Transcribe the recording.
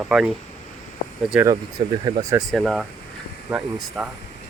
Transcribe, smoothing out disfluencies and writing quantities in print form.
Pani będzie robić sobie chyba sesję na Insta.